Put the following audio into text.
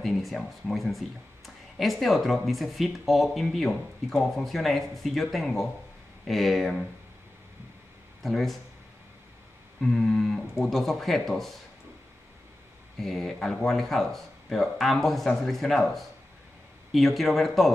Iniciamos, muy sencillo. Este otro dice Fit All in View y cómo funciona es, si yo tengo tal vez dos objetos algo alejados, pero ambos están seleccionados y yo quiero ver todo.